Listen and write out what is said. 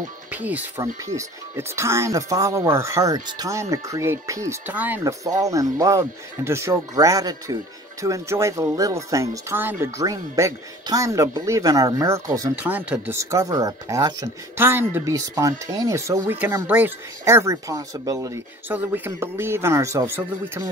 Peace from peace. It's time to follow our hearts, time to create peace, time to fall in love and to show gratitude, to enjoy the little things, time to dream big, time to believe in our miracles, and time to discover our passion, time to be spontaneous so we can embrace every possibility, so that we can believe in ourselves, so that we can